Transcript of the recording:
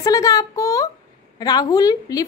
कैसा लगा आपको राहुल?